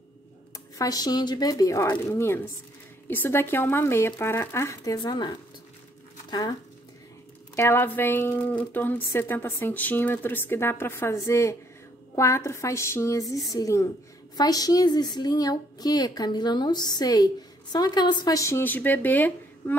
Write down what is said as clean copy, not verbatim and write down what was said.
Faixinha de bebê, olha, meninas. Isso daqui é uma meia para artesanato, tá? Ela vem em torno de 70 centímetros, que dá pra fazer 4 faixinhas slim. Faixinhas slim é o quê, Camila? Eu não sei. São aquelas faixinhas de bebê,